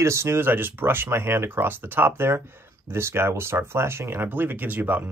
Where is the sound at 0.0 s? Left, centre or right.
Right.